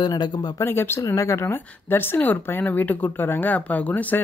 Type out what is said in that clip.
நடக்கும் பார்ப்பேன். எனக்கு எபிசோட் என்ன காட்டுறாங்கன்னா, தர்ஷினி ஒரு பையனை வீட்டுக்கு கூப்பிட்டு வராங்க. அப்போ குணசேகர்.